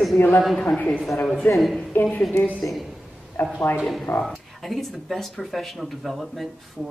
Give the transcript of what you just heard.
The 11 countries that I was in, introducing applied improv. I think it's the best professional development for